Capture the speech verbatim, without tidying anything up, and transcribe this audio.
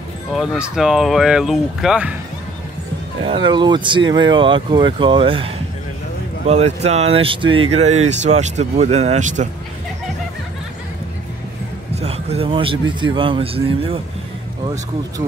Odnosno, ovo je luka. I onda u luci imaju ovako uvek ove baletane što igraju i svašta bude nešto. Tako da može biti i vama zanimljivo. Ovo je skulptura.